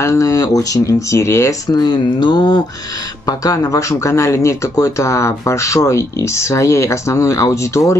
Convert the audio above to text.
Очень интересные, но пока на вашем канале нет какой-то большой своей основной аудитории,